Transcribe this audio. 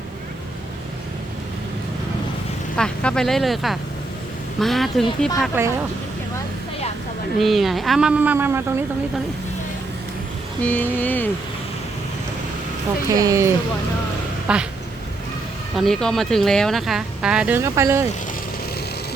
ไปเข้าไปเลยเลยค่ะ มาถึงที่พักแล้ว เขียนว่าสยามสวรรค์ นี่ไงอ่ะมามามามามาตรงนี้ตรงนี้ตรงนี้ นี่ โอเค ไป ตอนนี้ก็มาถึงแล้วนะคะไปเดินเข้าไปเลย